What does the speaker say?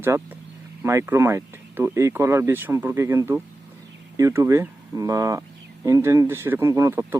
জাত মাইক্রোমাইট। তো এই কলার বীজ সম্পর্কে কিন্তু ইউটিউবে বা ইন্টারনেটে সেরকম কোনো তথ্য।